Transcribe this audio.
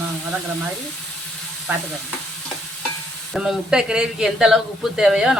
வதங்குற மாதிரி பார்த்துக்கணும். நம்ம முட்டை கிரேவிக்கு எந்த அளவுக்கு உப்பு தேவையோ.